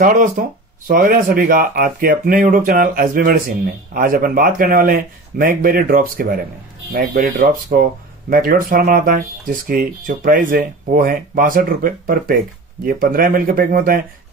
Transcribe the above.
नमस्कार दोस्तों, स्वागत है सभी का आपके अपने YouTube channel SB medicine में। आज अपन बात करने वाले हैं मैकबेरी ड्रॉप्स के बारे में। मैकबेरी ड्रॉप्स को मैकलोड्स फार्मा बनाता है, जिसकी जो प्राइस है वो है 62 रुपये पर पैक। ये 15 ml के पैक में होता है।